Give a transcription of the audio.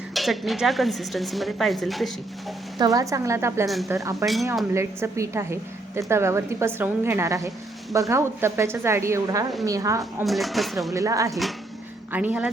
चटणी ज्या कन्सिस्टन्सीमध्ये पाहिजे तशी. तवा चांगला तापल्यानंतर आपण हे ऑमलेटचं पीठ आहे ते तव्यावरती पसरवून घेणार आहे. बघा, उत्तप्प्याच्या जाडी एवढा मी हा ऑमलेट पसरवलेला आहे आणि ह्याला.